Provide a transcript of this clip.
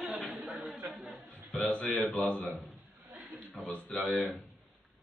V Praze je Blaza. A v Ostravě.